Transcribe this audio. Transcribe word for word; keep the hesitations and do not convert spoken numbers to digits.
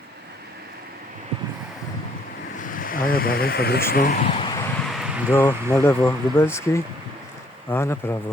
A ja dalej Fabryczną do na lewo Lubelskiej, a na prawo.